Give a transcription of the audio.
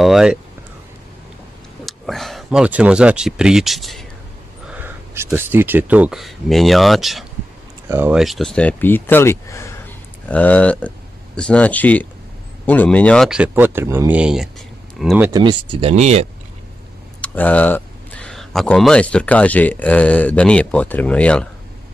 Malo ćemo znači pričati što se tiče tog mjenjača, što ste me pitali. Znači, ulje u mjenjaču je potrebno mijenjati. Nemojte misliti da nije. Ako vam majstor kaže da nije potrebno, jel?